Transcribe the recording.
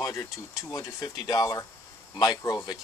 $200 to $250 micro.